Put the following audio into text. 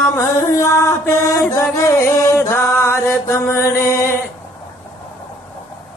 आपे दगेदार तमने।